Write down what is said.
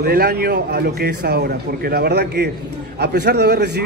Del año a lo que es ahora, porque la verdad que a pesar de haber recibido